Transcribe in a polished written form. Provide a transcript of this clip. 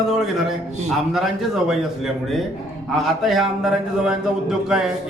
जवळ घेणार आहे. आमदारांचे जवाई असल्यामुळे आता ह्या आमदारांच्या जवळांचा उद्योग काय आहे?